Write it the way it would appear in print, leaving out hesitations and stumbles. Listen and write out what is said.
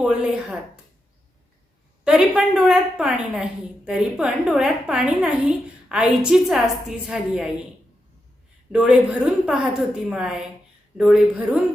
पोळले हात. तरी पण डोळ्यात पाणी नाही, तरी पण डोळ्यात पाणी नाही, आईचीच आस्ती झाली आई. डोळे भरून पाहत होती माय, डोळे भरून.